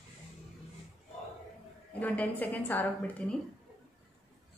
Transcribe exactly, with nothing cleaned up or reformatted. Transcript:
ಇದು ಒಂದು ten seconds ಆರೋಗ್ಬಿಡ್ತೀನಿ.